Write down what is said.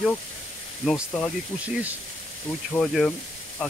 Nosztalgikus is, úgyhogy a